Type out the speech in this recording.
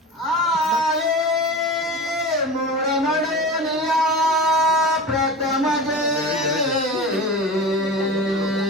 आये मूळ म्हणून या प्रथम जे.